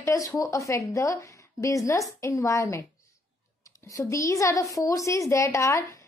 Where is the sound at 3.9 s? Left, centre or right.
Left.